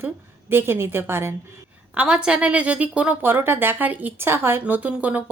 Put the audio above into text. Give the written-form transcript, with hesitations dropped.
দেখে নিতে পারেন। আমার চ্যানেলে যদি কোনো পরোটা দেখার ইচ্ছা হয়, নতুন কোনো।